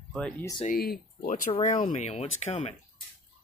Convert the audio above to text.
But you see what's around me and what's coming.